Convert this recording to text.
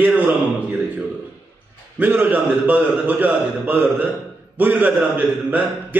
Yere uğramamız gerekiyordu. Münir hocam dedi, bağırdı. Hoca dedi, bağırdı. Buyur Kadir amca dedim ben.